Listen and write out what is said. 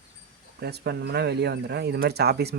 Press பண்ணோம்னா வெளியே வந்துடும். இது மாதிரி சாப்பீஸ்.